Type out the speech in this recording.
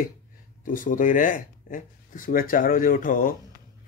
तू सो तो ही रहे, तू सुबह 4 बजे उठो।